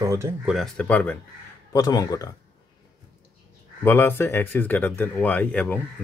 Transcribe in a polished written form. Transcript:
সহজে করে আসতে পারবেন। প্রথম অঙ্কটা বলা আছে x is greater than y এবং